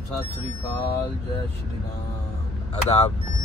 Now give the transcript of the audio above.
सत श्री अकाल, जय श्री राम, आदाब।